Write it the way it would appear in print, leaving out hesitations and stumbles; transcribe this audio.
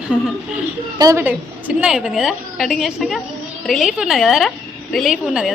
కదా బిడ్డ, చిన్న అయిపోయింది కదా కటింగ్ చేసినాక. రిలీఫ్ ఉన్నది కదరా, రిలీఫ్ ఉన్నది.